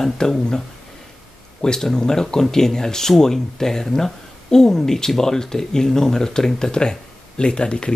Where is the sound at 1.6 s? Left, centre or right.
Centre.